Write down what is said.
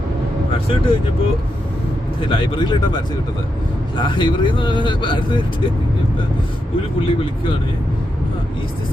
പരസ്യം ഇട്ട് കഴിഞ്ഞപ്പോൾ ലൈബ്രറിയിലിട്ടാ പരസ്യം കിട്ടത്. ലൈബ്രറിയിൽ നിന്ന് പരസ്യം ഇട്ട് കഴിഞ്ഞപ്പോൾ ഒരു പുള്ളി വിളിക്കുവാണ്, "Is this